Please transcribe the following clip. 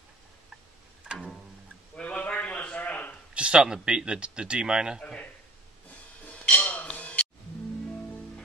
Wait, what part do you want to start on? Just start on the B, the D minor. Okay.